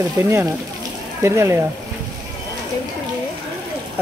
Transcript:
இது பெண் யானை தெரியுதா இல்லையா?